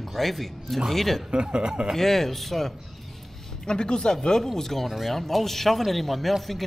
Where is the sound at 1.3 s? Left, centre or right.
Right.